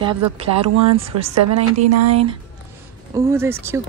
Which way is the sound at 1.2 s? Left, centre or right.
Right.